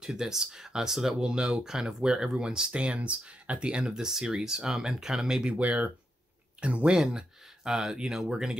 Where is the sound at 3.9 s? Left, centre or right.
Centre.